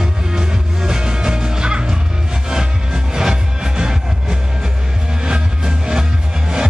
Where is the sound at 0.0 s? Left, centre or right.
Centre.